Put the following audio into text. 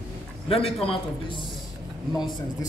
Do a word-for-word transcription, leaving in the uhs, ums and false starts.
Let me come out of this nonsense. This.